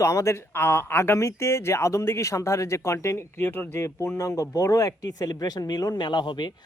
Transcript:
তো আমাদের আগামীতে যে আদমদীঘি সান্তাহারের যে কন্টেন্ট ক্রিয়েটর যে পূর্ণাঙ্গ বড় একটি সেলিব্রেশন মিলন মেলা হবে।